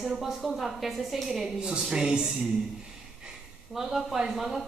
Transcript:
Eu não posso contar, porque essa é segredo, gente. Suspense. Logo após, logo.